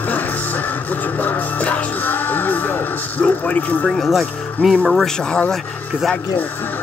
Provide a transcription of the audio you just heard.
With your love and passion, and you know nobody can bring it like me and Marisha Harlett, because I guarantee you.